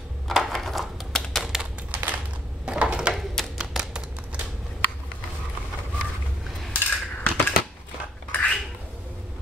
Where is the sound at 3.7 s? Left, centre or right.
Centre.